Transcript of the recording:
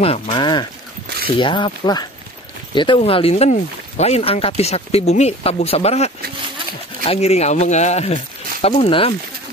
Mama, siap lah. Ya teh unggal dinten lain angkat ti sakti bumi tabuh sabaraha? Ah, ngiring ameng ah. Tabuh 6.